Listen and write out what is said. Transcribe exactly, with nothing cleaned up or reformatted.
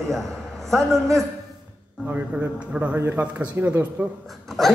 सन उन्नीस आगे का थोड़ा ये रात का सीन है दोस्तों।